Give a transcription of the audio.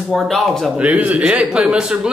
Reservoir Dogs, I believe. He played Mr. Blue.